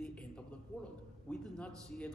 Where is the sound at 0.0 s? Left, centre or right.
Centre.